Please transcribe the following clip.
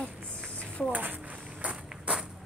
X4.